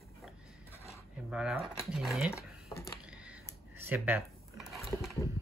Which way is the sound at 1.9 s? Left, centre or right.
Centre.